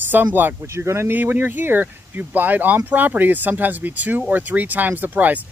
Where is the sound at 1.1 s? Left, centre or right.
Right.